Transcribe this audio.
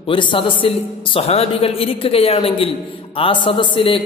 ഒരു സദസ്സിൽ സ്വഹാബികൾ ഇരിക്കുകയാണെങ്കിൽ ആ സദസ്സിലെ